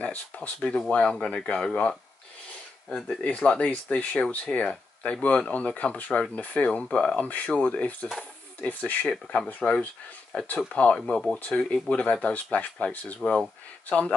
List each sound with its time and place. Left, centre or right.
0.0 s speech: left
2.9 s speech: centre
3.3 s speech: left
5.5 s speech: left
8.2 s stir: left
9.0 s speech: centre
11.0 s speech: centre
11.3 s speech: left